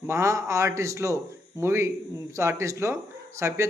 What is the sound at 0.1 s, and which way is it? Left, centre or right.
Speech, right.